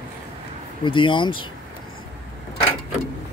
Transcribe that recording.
With the arms.